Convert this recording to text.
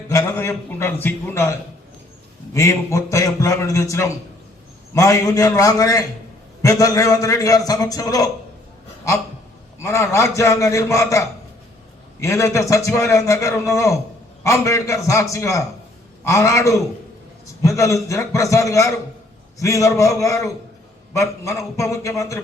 ఘనత చెప్పుకుంటారు, సిగ్గుండాలి. మేము కొత్త ఎంప్లాయ్మెంట్ తెచ్చినాం. మా యూనియన్ రాగానే పెద్దలు రేవంత్ రెడ్డి గారి సమక్షంలో మన రాజ్యాంగ నిర్మాత ఏదైతే సచివాలయం దగ్గర ఉన్నదో అంబేద్కర్ సాక్షిగా ఆనాడు పెద్దలు జనక్ ప్రసాద్ గారు, శ్రీధర్ బాబు గారు, బట్ మన ఉప ముఖ్యమంత్రి.